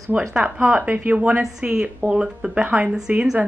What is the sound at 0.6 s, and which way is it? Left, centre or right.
Speech, right.